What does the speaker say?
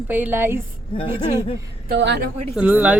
પછી લાઈશ બીજી તો આનો પડી. લાઈવ.